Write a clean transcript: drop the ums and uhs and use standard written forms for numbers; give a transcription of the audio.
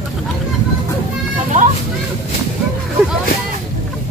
Ano?